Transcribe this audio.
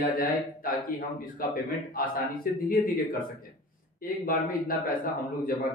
जाए ताकि हम इसका पेमेंट आसानी से धीरे धीरे कर सकें। एक बार में इतना पैसा हम लोग जमा।